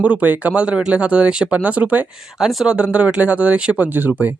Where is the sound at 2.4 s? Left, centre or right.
Centre; by 4.3 s right.